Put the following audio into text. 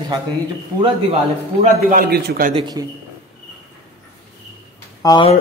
दिखाते हैं, ये जो पूरा दीवार है, पूरा दीवार गिर चुका है, देखिए। और।